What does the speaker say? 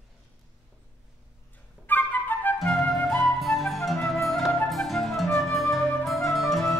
(no speech)